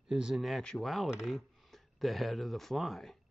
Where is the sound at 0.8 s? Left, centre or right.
Centre.